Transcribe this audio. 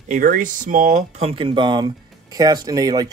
A very small pumpkin bomb cast in a like